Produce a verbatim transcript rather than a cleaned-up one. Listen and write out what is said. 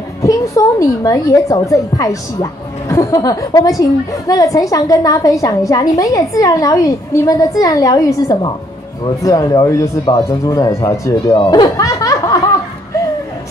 听说你们也走这一派系啊？我们请那个陈翔跟大家分享一下，你们也自然疗愈，你们的自然疗愈是什么？我自然疗愈就是把珍珠奶茶戒掉。